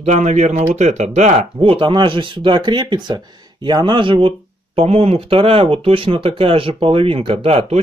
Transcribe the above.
Сюда, наверное, вот это. Да, вот она же сюда крепится. И она же вот, по-моему, вторая вот точно такая же половинка. Да, точно.